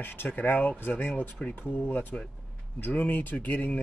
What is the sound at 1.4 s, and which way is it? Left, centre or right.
Speech, left.